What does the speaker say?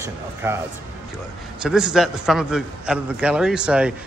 Of cards. So this is at the front of the out of the gallery. So